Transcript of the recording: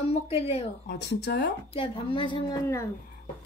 안 먹게 돼요. 아, 진짜요? 네, 밥만 생각나요.